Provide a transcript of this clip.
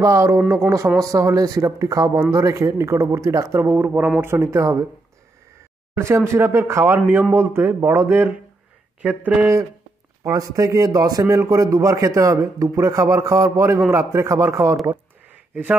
বা আরও অন্য কোনো সমস্যা হলে সিরাপটি খাওয়া বন্ধ রেখে নিকটবর্তী ডাক্তারবাবুর পরামর্শ নিতে হবে। ক্যালসিয়াম সিরাপের খাওয়ার নিয়ম বলতে বড়দের ক্ষেত্রে 5 থেকে 10 ml করে দুবার খেতে হবে, দুপুরে খাবার খাওয়ার পর এবং রাত্রে খাবার খাওয়ার পর। এছাড়া।